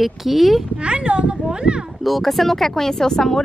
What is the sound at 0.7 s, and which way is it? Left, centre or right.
Speech, right.